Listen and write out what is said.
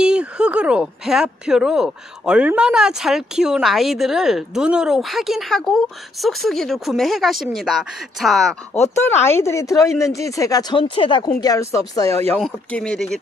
이 흙으로 배합표로 얼마나 잘 키운 아이들을 눈으로 확인하고 쑥쑥이를 구매해 가십니다. 자, 어떤 아이들이 들어있는지 제가 전체 다 공개할 수 없어요. 영업기밀이기.